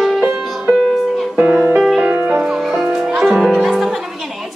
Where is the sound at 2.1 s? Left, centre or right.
Right.